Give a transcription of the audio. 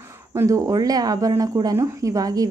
ಒಂದು ಒಳ್ಳೆಯ ಆಭರಣ ಕೂಡ ಇವಾಗಿವೆ.